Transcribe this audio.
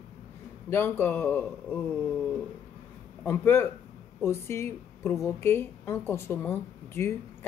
Donc, on peut aussi provoquer en consommant du